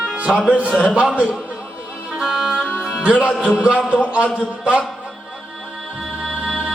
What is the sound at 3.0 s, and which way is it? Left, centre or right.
Speech, right.